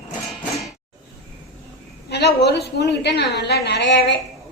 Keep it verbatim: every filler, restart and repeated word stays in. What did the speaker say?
நல்லா ஒரு ஸ்பூனுக்கிட்ட நான் நல்லா நிறையாவே.